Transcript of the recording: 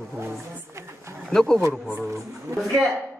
नको भरू फॉर्म.